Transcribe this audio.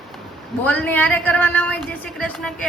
બોલની હારે કરવાના હોય જય શ્રી કૃષ્ણ કે?